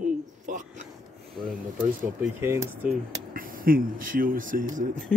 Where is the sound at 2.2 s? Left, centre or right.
Centre.